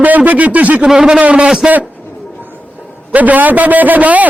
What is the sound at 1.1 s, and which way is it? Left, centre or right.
Speech, right.